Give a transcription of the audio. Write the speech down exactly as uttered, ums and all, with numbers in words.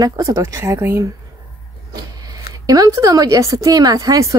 Az adottságaim. Én nem tudom, hogy ezt a témát hányszor